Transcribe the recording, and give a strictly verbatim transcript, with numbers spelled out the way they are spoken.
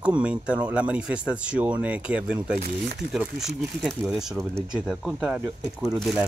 Commentano la manifestazione che è avvenuta ieri. Il titolo più significativo, adesso lo leggete al contrario, è quello della